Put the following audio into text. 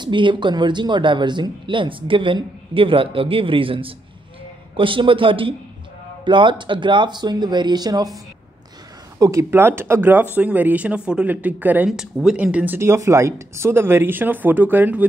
Behave converging or diverging lens? Give reasons. Question number 30. Plot a graph showing the variation of Plot a graph showing variation of photoelectric current with intensity of light. So the variation of photocurrent with